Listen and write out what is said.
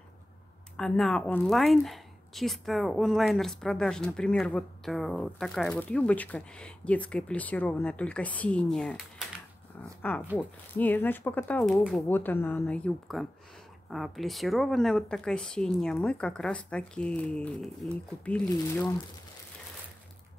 На онлайн, чисто онлайн распродажа. Например, вот такая вот юбочка детская плессированная, только синяя. А, вот, не, значит, по каталогу. Вот она юбка плессированная, вот такая синяя. Мы как раз таки и купили ее.